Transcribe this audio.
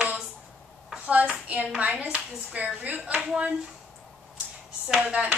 Plus and minus the square root of 1. So that